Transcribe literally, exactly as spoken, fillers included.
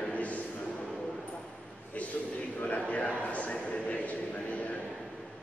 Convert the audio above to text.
Medesima colomba, e supplico la Beata Sempre Vergine Maria.